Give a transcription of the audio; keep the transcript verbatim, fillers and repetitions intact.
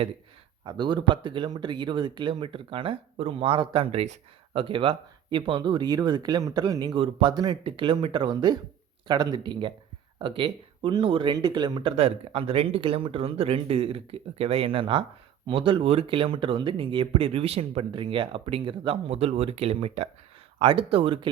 அது ஒரு பத்து கிலோமீட்டர் இருபது கிலோமீட்டருக்கான ஒரு மாரத்தான் ரேஸ். ஓகேவா? இப்போ வந்து ஒரு இருபது கிலோமீட்டரில் நீங்கள் ஒரு பதினெட்டு கிலோமீட்டர் வந்து கடந்துட்டீங்க. ஓகே, இன்னும் ஒரு ரெண்டு கிலோமீட்டர் தான் இருக்குது. அந்த ரெண்டு கிலோமீட்டர் வந்து ரெண்டு இருக்குது. ஓகேவா? என்னென்னா முதல் ஒரு கிலோமீட்டர் வந்து நீங்கள் எப்படி ரிவிஷன் பண்ணுறீங்க அப்படிங்கிறது தான் முதல் ஒரு கிலோமீட்டர். அடுத்த ஒரு கிலோ.